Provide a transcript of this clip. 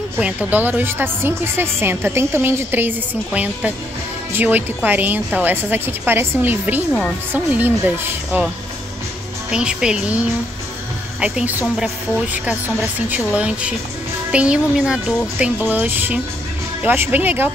50. O dólar hoje tá 5,60. Tem também de 3,50, de 8,40, ó. Essas aqui que parecem um livrinho, ó, são lindas, ó. Tem espelhinho, aí tem sombra fosca, sombra cintilante, tem iluminador, tem blush. Eu acho bem legal.